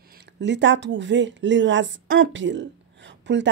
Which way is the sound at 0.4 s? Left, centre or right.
Right.